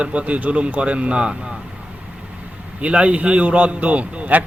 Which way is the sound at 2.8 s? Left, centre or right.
Right.